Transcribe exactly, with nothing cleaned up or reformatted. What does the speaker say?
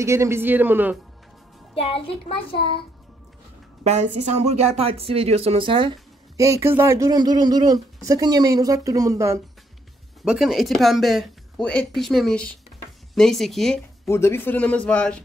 Gelin biz yiyelim bunu. Geldik Maşa. Ben siz hamburger partisi veriyorsunuz ha? Hey kızlar, durun durun durun. Sakın yemeyin, uzak durun bundan. Bakın eti pembe. Bu et pişmemiş. Neyse ki burada bir fırınımız var.